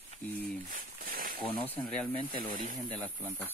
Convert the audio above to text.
Y conocen realmente el origen de las plantaciones.